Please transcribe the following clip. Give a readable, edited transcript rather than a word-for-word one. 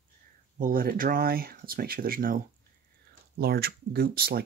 We'll let it dry. Let's make sure there's no large goops like